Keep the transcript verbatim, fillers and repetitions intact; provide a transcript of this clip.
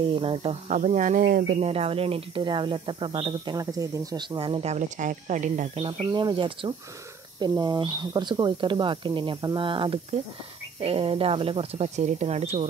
ചെയ്യണം കേട്ടോ. അപ്പം ഞാൻ പിന്നെ രാവിലെ എണീറ്റിട്ട് രാവിലത്തെ പ്രഭാത കൃത്യങ്ങളൊക്കെ ചെയ്തതിന് ശേഷം ഞാൻ രാവിലെ ചായക്ക് കടി ഉണ്ടാക്കണം. അപ്പം ഞാൻ വിചാരിച്ചു പിന്നെ കുറച്ച് കോഴിക്കറി ബാക്കിയുണ്ടിനി, അപ്പം എന്നാൽ അതുക്ക് രാവിലെ കുറച്ച് പച്ചരി ഇട്ടുങ്ങാണ്ട് ചോറ്.